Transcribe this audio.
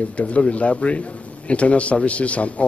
They've developed the library, internet services and all.